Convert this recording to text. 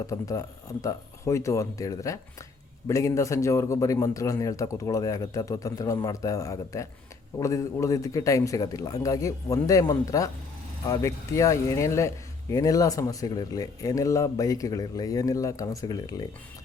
ತಂತ್ರ ಅಂತ ಹೋಯಿತು ಅಂತೇಳಿದರೆ, ಬೆಳಗಿಂದ ಸಂಜೆವರೆಗೂ ಬರೀ ಮಂತ್ರಗಳನ್ನ ಹೇಳ್ತಾ ಕೂತ್ಕೊಳ್ಳೋದೇ ಆಗುತ್ತೆ ಅಥವಾ ತಂತ್ರಗಳನ್ನು ಮಾಡ್ತಾ ಆಗುತ್ತೆ. ಉಳಿದಿದ್ದಕ್ಕೆ ಟೈಮ್ ಸಿಗೋದಿಲ್ಲ. ಹಂಗಾಗಿ ಒಂದೇ ಮಂತ್ರ ಆ ವ್ಯಕ್ತಿಯ ಏನೆಲ್ಲ ಸಮಸ್ಯೆಗಳಿರಲಿ, ಏನೆಲ್ಲ ಬಯಕೆಗಳಿರಲಿ, ಏನೆಲ್ಲ ಕನಸುಗಳಿರಲಿ.